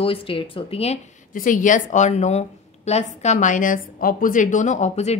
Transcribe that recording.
दो स्टेट्स होती हैं, जैसे यस और नो, प्लस का माइनस, ऑपोजिट, दोनों ऑपोजिट।